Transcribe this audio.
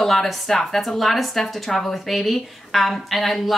A lot of stuff. That's a lot of stuff to travel with baby. And I love